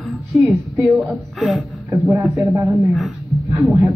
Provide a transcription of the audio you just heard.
She is still upset because what I said about her marriage. I don't have.